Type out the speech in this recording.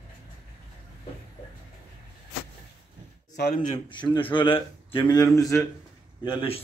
Salimcim, şimdi şöyle gemilerimizi yerleştirelim.